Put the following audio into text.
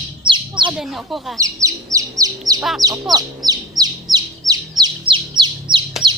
Upo ka doon, upo ka. Pak, upo.